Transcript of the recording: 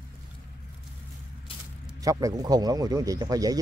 Sóc này cũng khôn lắm cô chú anh chị, chứ không phải dễ.